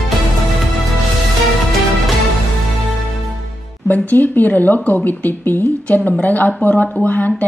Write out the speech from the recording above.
បញ្ចៀសពីរលកកូវីដទី2 ចិនតម្រូវឲ្យពលរដ្ឋអ៊ូហាន។